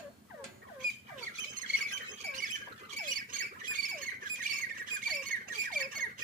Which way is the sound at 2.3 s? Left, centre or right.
Right.